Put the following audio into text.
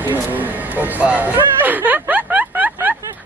Opa.